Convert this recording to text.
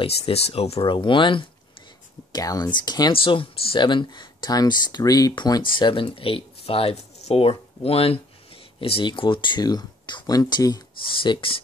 Place this over a 1. Gallons cancel. 7 times 3.78541 is equal to 26.